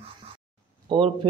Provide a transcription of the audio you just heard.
और फिर।